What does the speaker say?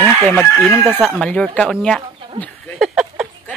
Kay mag-inom ta sa Mallorca unya.